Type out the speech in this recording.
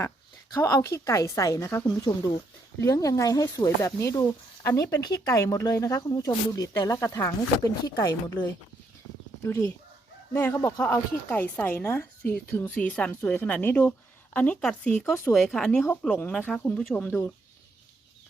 เขาเอาขี้ไก่ใส่นะคะ คุณผู้ชมดู เลี้ยงยังไงให้สวยแบบนี้ดู อันนี้เป็นขี้ไก่หมดเลยนะคะ คุณผู้ชมดูดิแต่ละกระถางนี่จะเป็นขี้ไก่หมดเลย ดูดิ แม่เขาบอกเขาเอาขี้ไก่ใส่นะสีถึงสีสันสวยขนาดนี้ดู อันนี้กัดสีก็สวยค่ะ อันนี้ฮกหลงนะคะ คุณผู้ชมดู